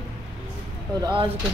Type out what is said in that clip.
और आज के।